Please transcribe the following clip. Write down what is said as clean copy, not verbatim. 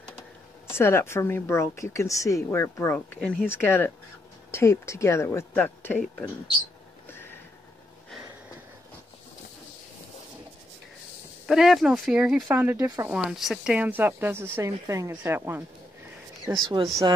set up for me broke. You can see where it broke, and he's got it taped together with duct tape. And but I have no fear. He found a different one. Stanzup does the same thing as that one. This was